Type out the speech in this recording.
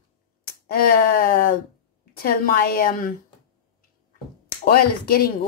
Till my oil is getting